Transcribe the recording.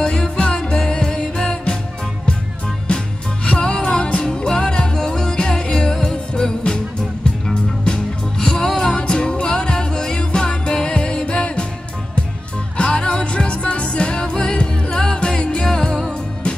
You find, baby. Hold on to whatever will get you through. Hold on to whatever you find, baby. I don't trust myself with loving you.